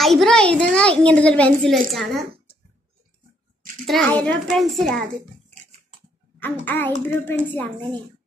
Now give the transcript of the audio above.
Eyebrow എഴുതുന്ന ഇങ്ങനത്തെ ഒരു പെൻസിൽ വെച്ചാണ്. ഐബ്രോ പെൻസിലാ അത്. ഐബ്രോ പെൻസിൽ അങ്ങനെയാണ്.